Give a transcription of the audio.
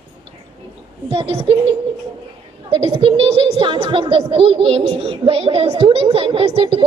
The discrimination starts from the school games when the students are interested to go.